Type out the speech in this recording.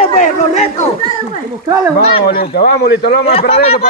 Pues, los retos. Vamos, Lito, vamos, Lito, lo vamos a esperar eso.